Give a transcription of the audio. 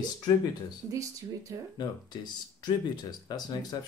Distributors. Distributor. No, distributors. That's an exception.